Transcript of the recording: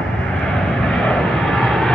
(no speech)